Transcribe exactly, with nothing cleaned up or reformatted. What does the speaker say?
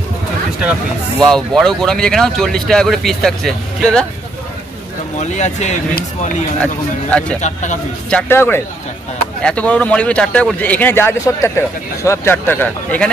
চল্লিশ টাকা piece. Wow, বড় গোরামি দেখে নাও, চল্লিশ টাকা করে পিস থাকছে। ঠিক আছে। মলি আছে, গ্রিনস মলি অনেক রকমের। আচ্ছা। চার টাকা পিস। চার টাকা করে? চার টাকা। এত বড় বড় মলিগুলো চার টাকা করে। এখানে যা আছে সব চার টাকা, সব চার টাকা এখানে।